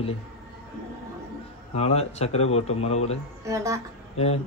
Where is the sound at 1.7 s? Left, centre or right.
Centre.